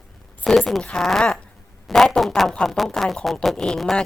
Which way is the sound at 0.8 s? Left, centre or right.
Centre.